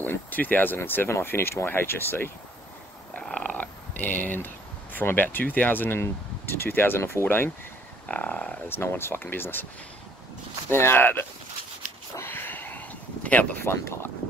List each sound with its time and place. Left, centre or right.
0.0 s speech: left
3.2 s purr: centre
4.9 s speech: left
8.1 s speech: left
8.6 s speech: left
10.7 s speech: left
12.2 s a sound: left
13.7 s speech: left